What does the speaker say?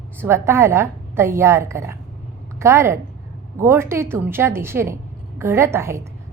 स्वतःला तयार करा, कारण गोष्टी तुमच्या दिशेने घडत आहेत.